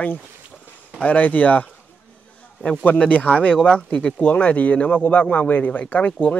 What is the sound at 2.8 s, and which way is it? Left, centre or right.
Speech, left.